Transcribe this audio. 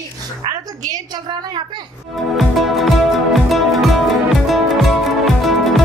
अरे तो गेम चल रहा है ना यहाँ पे।